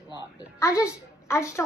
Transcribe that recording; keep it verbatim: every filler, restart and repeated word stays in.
A lot, but I just, I just don't.